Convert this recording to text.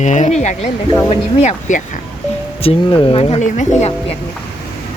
ไม่ได้อยากเล่นเลยค่ะ วันนี้ไม่อยากเปียกค่ะ จริงเหรอ มาทะเลไม่เคยอยากเปียกเลย